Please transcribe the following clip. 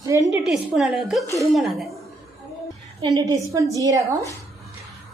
2 teaspoon அளவுக்கு குருமிளகு, 2 teaspoon ஜீரகம்.